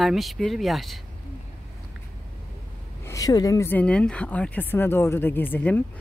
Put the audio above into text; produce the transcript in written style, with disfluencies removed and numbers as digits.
Vermiş bir yer. Şöyle müzenin arkasına doğru da gezelim.